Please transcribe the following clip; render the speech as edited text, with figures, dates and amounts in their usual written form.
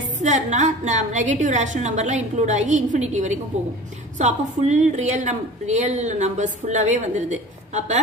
லெஸ்ஸர்னா negative rational நம்பர்லாம் include ஆகி infinity வரைக்கும் போகும். ஸோ அப்போ full real numbers ஃபுல்லாகவே வந்துடுது. அப்போ.